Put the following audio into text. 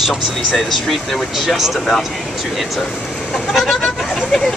Champs-Élysées, the street they were just about to enter.